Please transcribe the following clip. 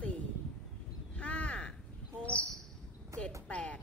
4 5 6 7 8